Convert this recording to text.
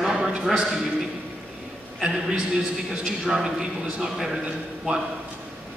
Not going to rescue you. And the reason is because two drowning people is not better than one.